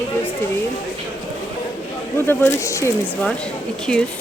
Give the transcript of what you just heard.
Göstereyim. Burada barış çiçeğimiz var. 200.